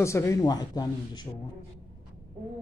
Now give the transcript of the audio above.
70، واحد ثاني مدري شو هو.